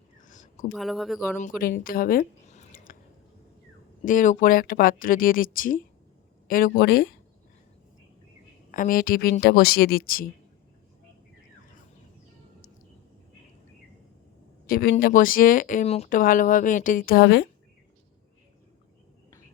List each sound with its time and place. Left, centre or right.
0.3 s a sound: left
0.7 s speech: centre
1.4 s speech: left
4.0 s speech: left
8.7 s speech: left
14.7 s speech: left